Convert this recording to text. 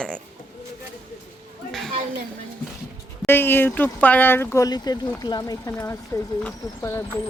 এই ইউটিউব পাড়ার গলিতে ঢুকলাম, এখানে আছে যে ইউটিউব পাড়ার।